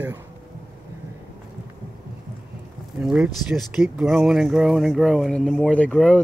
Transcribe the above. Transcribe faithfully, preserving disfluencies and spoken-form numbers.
And roots just keep growing and growing and growing, and the more they grow,